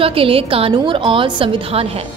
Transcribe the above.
के लिए कानून और संविधान है।